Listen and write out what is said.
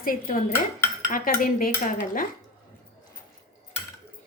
ಇತ್ತು ಅಂದರೆ ಹಾಕೋದೇನು ಬೇಕಾಗಲ್ಲ.